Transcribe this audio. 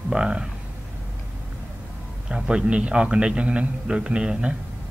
បាទ ចាវិចនេះ organic ហ្នឹងដូចគ្នាណា។